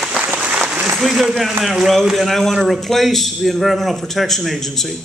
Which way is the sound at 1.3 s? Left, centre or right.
Centre.